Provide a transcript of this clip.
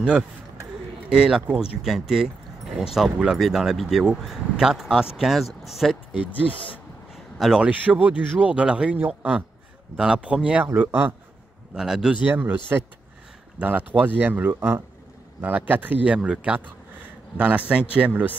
9. Et la course du quinté, bon ça vous l'avez dans la vidéo, 4, As, 15, 7 et 10. Alors les chevaux du jour de la réunion 1. Dans la première, le 1. Dans la deuxième, le 7. Dans la troisième, le 1. Dans la quatrième, le 4. Dans la cinquième, le